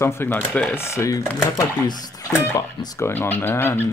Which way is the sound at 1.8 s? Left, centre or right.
Left.